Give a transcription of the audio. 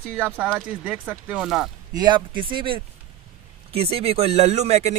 चीज़ आप सारा चीज़ देख सकते हो ना। ये आप किसी भी कोई लल्लू मैकेनिक।